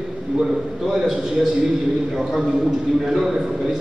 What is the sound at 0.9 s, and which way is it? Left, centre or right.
A man's voice, centre.